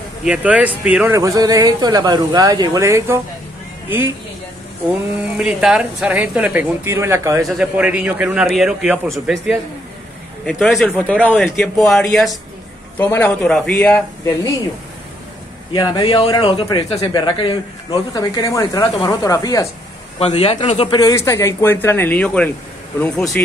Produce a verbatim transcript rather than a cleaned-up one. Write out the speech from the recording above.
Y entonces pidieron refuerzo del ejército, en la madrugada llegó el ejército y un militar, un sargento, le pegó un tiro en la cabeza a ese pobre niño que era un arriero que iba por sus bestias. Entonces el fotógrafo del Tiempo Arias toma la fotografía del niño. Y a la media hora los otros periodistas se emberracan y dicen, nosotros también queremos entrar a tomar fotografías. Cuando ya entran los otros periodistas, ya encuentran el niño con, el, con un fusil.